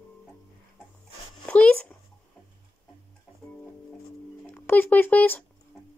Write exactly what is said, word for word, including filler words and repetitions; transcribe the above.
Please? Please, please, please.